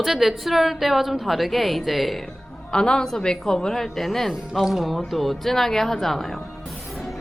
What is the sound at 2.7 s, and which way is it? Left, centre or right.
A woman's voice, centre.